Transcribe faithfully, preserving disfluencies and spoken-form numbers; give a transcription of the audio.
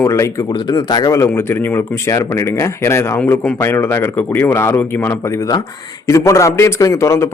ஒரு லைக் கொடுத்துட்டு இந்த தகவலை உங்களுக்கு தெரிஞ்சவங்களுக்கும் ஷேர் பண்ணிடுங்க. ஏன்னா இது அவங்களுக்கும் பயனுள்ளதாக இருக்கக்கூடிய ஒரு ஆரோக்கியமான பதிவு தான். இது போன்ற அப்டேட்ஸ்களை நீங்கள் தொடர்ந்து.